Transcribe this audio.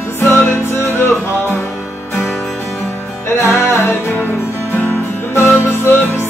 The solitude of heart, and I knew the moments of.